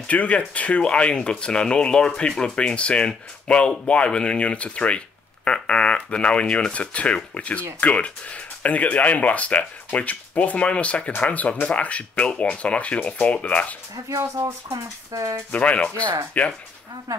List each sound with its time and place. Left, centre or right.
0.1 s speech: left
14.0 s speech: right
15.5 s speech: left